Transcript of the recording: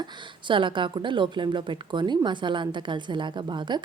So అలా కాకుండా లో ఫ్లేమ్లో పెట్టుకొని మసాలా అంతా కలిసేలాగా బాగా.